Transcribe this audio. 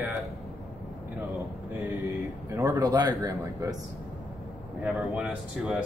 At, you know, an orbital diagram like this, we have our 1s, 2s,